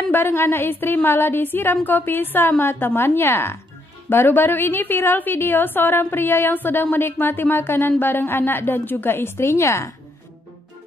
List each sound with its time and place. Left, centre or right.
0.1 s a woman's voice: left